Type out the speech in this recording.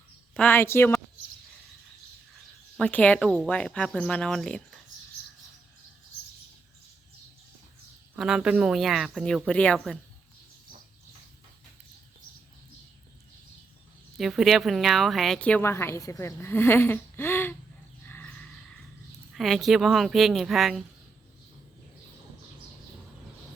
พาไอคิวมาแคสอู่ไว้พาเพิ่นมานอนเล่น มานอนเป็นหมู่หญ้าเพิ่นอยู่ผู้เดียวเพิ่น อยู่ผู้เดียวเพิ่นเหงาให้ไอคิวมาให้สิเพิ่น ให้ไอคิวมาฮ้องเพลงให้ฟัง